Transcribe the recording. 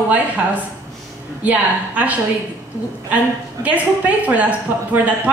White House. Yeah, actually, and guess who paid for that?